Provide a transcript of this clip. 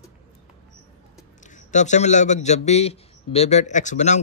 तो अब से मैं लगभग जब भी बेब्लेड एक्स बनाऊंगा।